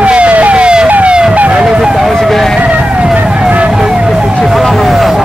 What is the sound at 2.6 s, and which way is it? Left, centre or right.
Vehicle, right.